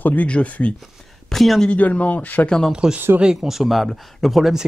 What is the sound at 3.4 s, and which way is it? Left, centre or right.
Speech, centre.